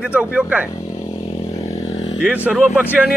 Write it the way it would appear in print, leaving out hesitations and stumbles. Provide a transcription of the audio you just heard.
उपयोग काय? हे सर्व पक्षीयांनी.